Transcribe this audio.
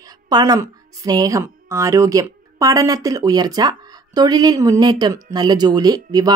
പണം, സ്നേഹം, ആരോഗ്യം, പഠനത്തിൽ ഉയർച്ച, തൊഴിലിൽ മുന്നേറ്റം, നല്ല ജോലി, വിവാഹം.